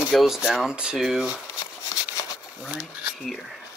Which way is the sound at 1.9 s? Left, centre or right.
Left.